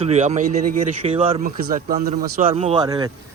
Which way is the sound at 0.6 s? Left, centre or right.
Right.